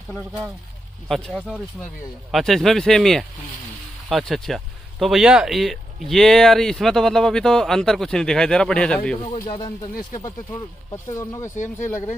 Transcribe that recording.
Colour का। अच्छा। ऐसा, और इसमें भी है। अच्छा, इसमें भी सेम ही है। अच्छा, तो भैया ये यार इसमें तो मतलब अभी तो अंतर कुछ नहीं दिखाई दे रहा, बढ़िया चल रही है। कोई ज्यादा अंतर नहीं, इसके पत्ते थोड़े, पत्ते दोनों के सेम से ही लग रहे हैं।